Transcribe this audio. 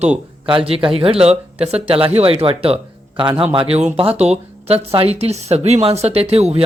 काल जे काही घडलं त्याचं त्यालाही वाईट वाटतं. कान्हा मागे वळून पाहतो तर चाळीतील सगळी माणसं तेथे उभी.